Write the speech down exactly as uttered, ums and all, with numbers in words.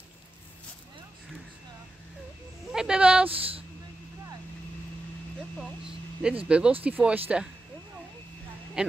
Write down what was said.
Hey Bubbels. Bubbels? Dit is Bubbels, die voorste. En